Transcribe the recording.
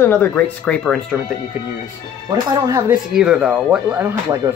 Another great scraper instrument that you could use. What if I don't have this either, though? What? I don't have Legos.